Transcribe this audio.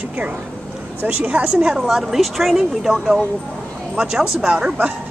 Carrier. So she hasn't had a lot of leash training. We don't know much else about her, but